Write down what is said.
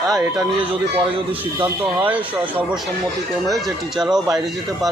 হ্যাঁ, এটা নিয়ে যদি পরে যদি সিদ্ধান্ত হয় সর্বসম্মতিক্রমে যে টিচাররাও বাইরে যেতে পারবে।